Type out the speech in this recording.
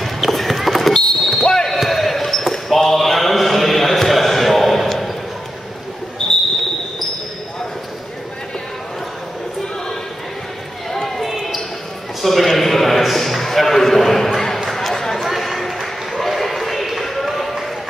Ball out of bounds, Lady Knights basketball. Slipping in for the Knights, everyone.